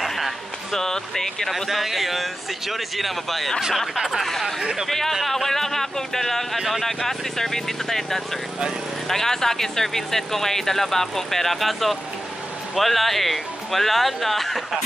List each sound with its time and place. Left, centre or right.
0.0 s a sound: centre
0.7 s speech: centre
1.5 s speech: centre
3.9 s speech: centre
4.2 s speech: centre
4.6 s speech: centre
4.8 s speech: centre